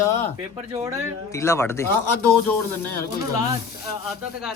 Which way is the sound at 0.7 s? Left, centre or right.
Centre.